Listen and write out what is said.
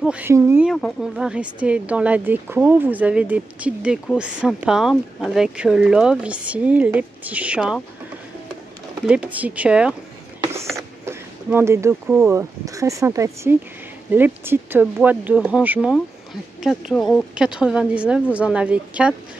Pour finir, on va rester dans la déco. Vous avez des petites décos sympas avec Love ici, les petits chats, les petits cœurs. Vraiment des décos très sympathiques. Les petites boîtes de rangement à 4,99 €, vous en avez 4.